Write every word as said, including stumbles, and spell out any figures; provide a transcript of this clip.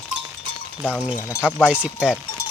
ดาวเหนือนะครับวัย สิบแปด